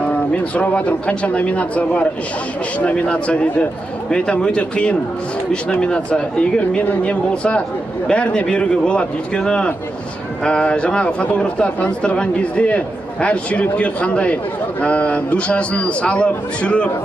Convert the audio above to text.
Мен сұрап жатырмын, қанша номинация бар? Үш номинация дейді. Мен айтамын, өте қиын үш номинация. Егер менің нем болса, бәріне беруге болады, өйткені жаңағы фотографтар таныстырған кезде әр суретке қандай душасын салып түсіріп.